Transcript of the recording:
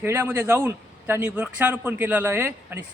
खेड्यामध्ये जाऊन त्यांनी वृक्षारोपण केलेलं आहे आणि.